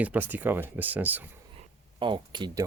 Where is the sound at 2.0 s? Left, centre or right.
Centre.